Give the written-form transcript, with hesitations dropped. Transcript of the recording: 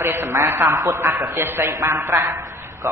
ព្រះសម្មាសម្ពុទ្ធអត្តទេសីបានត្រាស់។